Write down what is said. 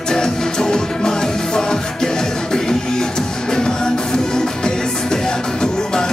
Tod mein Fachgebiet. Im Anflug ist der Humor.